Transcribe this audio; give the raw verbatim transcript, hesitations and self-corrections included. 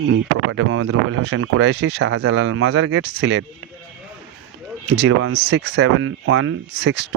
Proprietor Mohammad Rubel Hossain Qureshi, Shahjalal Mazar gate, Sylhet, zero one six seven one six two.